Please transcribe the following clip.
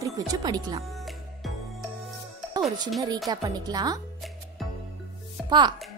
Trick வச்சு படிக்கலாம். ஒரு சின்ன ரீகேப் பண்ணிக்கலாம். பா.